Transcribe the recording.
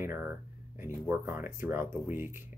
And you work on it throughout the week.